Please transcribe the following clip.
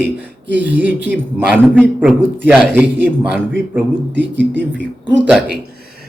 की ही जी मानवी प्रवृत्ती आहे, ही मानवी प्रवृत्ती किती विकृत आहे.